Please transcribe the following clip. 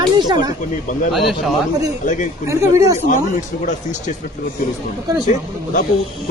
పాటు కొన్ని బంగారు ఆభరణాలు, అలాగే కొన్ని ఆర్నమెంట్స్ కూడా సీజ్ చేసినట్లు తెలుస్తుంది. అంటే దాదాపు.